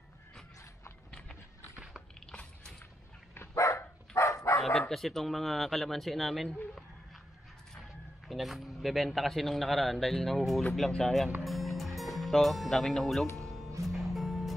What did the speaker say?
Agad kasi itong mga kalamansi namin. Pinagbebenta kasi nung nakaraan dahil nahuhulog lang, sayang. Ito, daming nahulog.